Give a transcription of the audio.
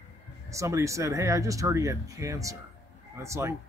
Somebody said, hey, I just heard he had cancer. And it's like,